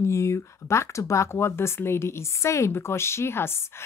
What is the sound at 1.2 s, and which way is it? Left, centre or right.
A woman's voice, left.